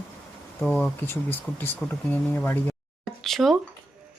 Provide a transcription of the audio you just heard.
তো কিছু বিস্কুট টিস্কুটও কিনে নিয়ে বাড়ি। যাচ্ছ।